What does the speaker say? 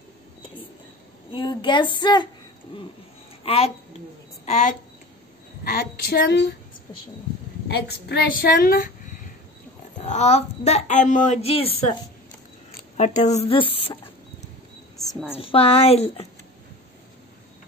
You guess action expression of the emojis. What is this? Smile. Smile.